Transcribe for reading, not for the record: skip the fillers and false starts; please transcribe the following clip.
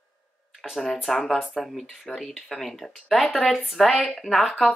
Also eine Zahnpasta mit Fluorid verwendet. Weitere zwei Nachkauf.